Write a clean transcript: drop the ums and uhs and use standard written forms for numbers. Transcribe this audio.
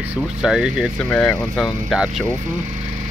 Sucht, zeige ich jetzt einmal unseren Dutch Ofen.